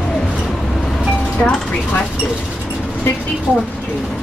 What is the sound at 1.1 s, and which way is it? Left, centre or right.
Music, centre.